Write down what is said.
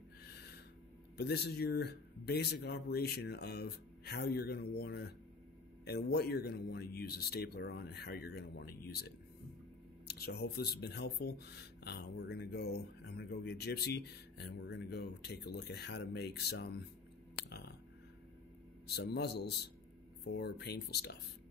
But this is your basic operation of how you're going to want to and what you're going to want to use a stapler on and how you're going to want to use it. So hopefully this has been helpful. I'm going to go get Gypsy, and we're going to go take a look at how to make some muzzles for painful stuff.